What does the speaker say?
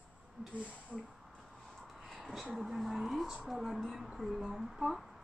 Duhul. Și vedem aici pe Aladin cu lampa.